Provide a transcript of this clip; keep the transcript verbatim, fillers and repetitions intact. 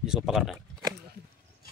जिसको पकड़ रहे हैं।